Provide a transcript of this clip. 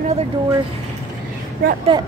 Another door. Right back.